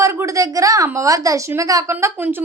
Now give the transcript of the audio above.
గుడి దగ్గర అమ్మవారి దర్శనమే కాకుండా కొంచెం.